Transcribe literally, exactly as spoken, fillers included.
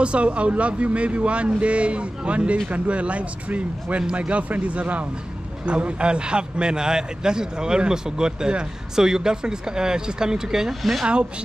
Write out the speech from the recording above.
Also, I would love you maybe one day, one day we can do a live stream when my girlfriend is around. I will, I'll have, man. I that is I almost forgot that. Yeah. So your girlfriend is co- uh, she's coming to Kenya. May- I hope she.